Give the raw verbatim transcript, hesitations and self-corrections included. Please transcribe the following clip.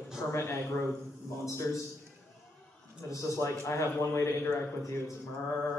Perma aggro monsters. And it's just like, I have one way to interact with you. It's.